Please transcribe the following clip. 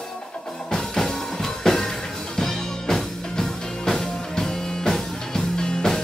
(no speech)